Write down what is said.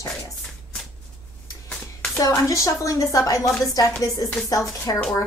Sagittarius. So I'm just shuffling this up. I love this deck. This is the Self-Care Oracle.